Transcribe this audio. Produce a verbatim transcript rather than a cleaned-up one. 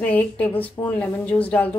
एक tablespoon lemon juice डाल दूँ।